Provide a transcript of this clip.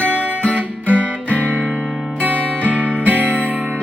(no speech)